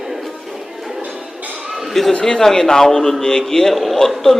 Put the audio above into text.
그래서 세상에 나오는 얘기에 어떤